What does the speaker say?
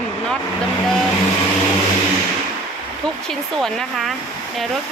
น็อตเดิมๆ ทุกชิ้นส่วนนะคะในรถ